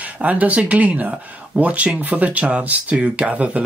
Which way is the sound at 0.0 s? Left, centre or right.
Right.